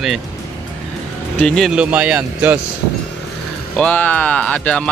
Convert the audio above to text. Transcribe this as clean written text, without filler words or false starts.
Nih, dingin lumayan, jos. Wah, ada.